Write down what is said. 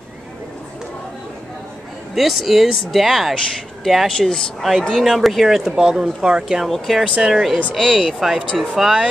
This is Dash. Dash's ID number here at the Baldwin Park Animal Care Center is A525.